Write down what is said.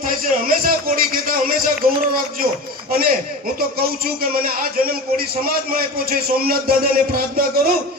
થાય છે. હંમેશા કોળી કહેતા હંમેશા ગૌરવ રાખજો. અને હું તો કહું છું કે મને આ જન્મ કોળી સમાજમાં આપ્યો છે. સોમનાથ દાદાને પ્રાર્થના કરું.